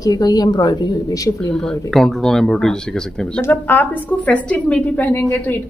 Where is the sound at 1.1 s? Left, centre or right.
Left.